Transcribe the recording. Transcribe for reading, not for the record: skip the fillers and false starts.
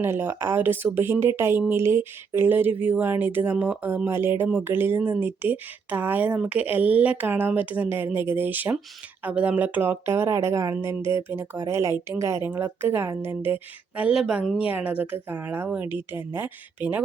ആണല്ലോ ആ ഒരു സുബഹിന്റെ ടൈമിൽ ഉള്ളൊരു വ്യൂ ആണിത്. നമ്മ മലയുടെ മുകളിൽ നിന്നിട്ട് താഴെ നമുക്ക് എല്ലാം കാണാൻ പറ്റുന്നുണ്ടായിരുന്നു ഏകദേശം. അപ്പോൾ നമ്മൾ ക്ലോക്ക് ടവർ അവിടെ കാണുന്നുണ്ട്. പിന്നെ കുറേ ലൈറ്റും കാര്യങ്ങളൊക്കെ കാണുന്നുണ്ട്. നല്ല ഭംഗിയാണ് അതൊക്കെ കാണാൻ വേണ്ടിയിട്ട് തന്നെ. പിന്നെ.